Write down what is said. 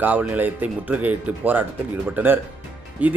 காவல் நிலையத்தை முற்றுகையிட்டு போராட்டத்தில் ஈடுபட்டனர்.